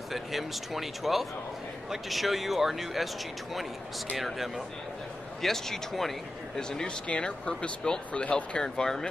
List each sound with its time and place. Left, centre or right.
0.1 s speech: centre
4.2 s speech: centre; by 8.6 s left
8.6 s speech: centre